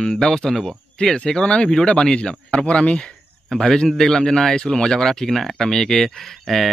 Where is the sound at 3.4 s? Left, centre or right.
Centre.